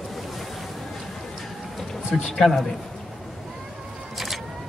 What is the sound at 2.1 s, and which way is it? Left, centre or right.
Speech, centre.